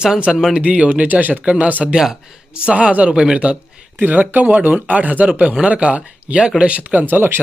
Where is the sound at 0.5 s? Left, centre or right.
Right.